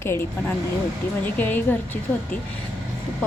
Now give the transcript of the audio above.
केळी पण आणली होती, म्हणजे केळी घरचीच होती.